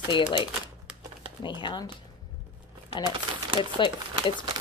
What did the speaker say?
See, like, my hand, and it's